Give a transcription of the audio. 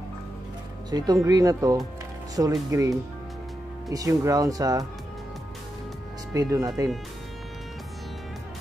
So itong green na to, solid green, is yung ground sa speedo natin.